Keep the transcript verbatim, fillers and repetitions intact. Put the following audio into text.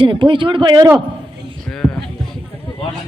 పోయి చూడు పోయి ఎవరో.